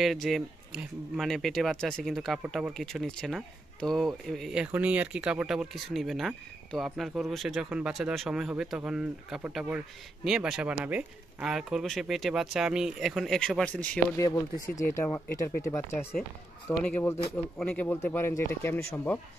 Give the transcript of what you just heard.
যে মানে পেটে বাচ্চা আছে কিন্তু কাপড় টাপড় কিছু নিচ্ছে না, তো এখনই আর কি কাপড় টাপড় কিছু নিবে না। তো আপনার খরগোশের যখন বাচ্চা দেওয়ার সময় হবে তখন কাপড় টাপড় নিয়ে বাসা বানাবে। আর খরগোশের পেটে বাচ্চা আমি এখন 100% শিওর দিয়ে বলতেছি যে এটার পেটে বাচ্চা আছে। তো অনেকে বলতে পারেন যে এটা কেমনে সম্ভব।